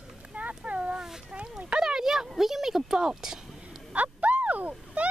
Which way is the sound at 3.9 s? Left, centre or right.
Right.